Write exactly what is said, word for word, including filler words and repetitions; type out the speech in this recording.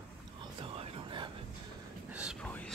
Although I don't have this voice.